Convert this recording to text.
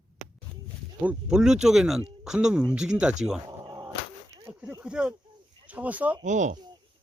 본류 쪽에는 큰 놈이 움직인다, 지금. 그대 잡았어? 어.